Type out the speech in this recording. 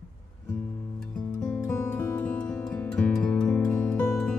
(no speech)